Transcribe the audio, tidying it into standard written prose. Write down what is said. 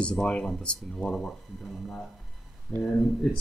Of Ireland. There's been a lot of work been done on that. It's